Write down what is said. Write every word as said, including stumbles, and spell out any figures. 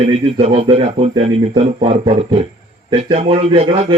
देण्याची जबाबदारी आपण त्या निमित्तानं पार पाडतोय. त्याच्यामुळे वेगळा.